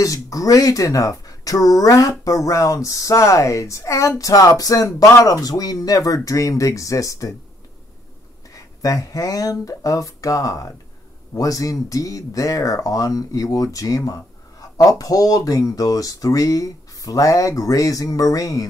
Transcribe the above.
Is great enough to wrap around sides and tops and bottoms we never dreamed existed. The hand of God was indeed there on Iwo Jima, upholding those three flag-raising Marines.